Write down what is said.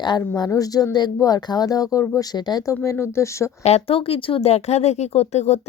আর মানুষজন দেখবো আর খাওয়া দাওয়া করবো, সেটাই তো মেন উদ্দেশ্য। এত কিছু দেখা দেখি করতে করতে।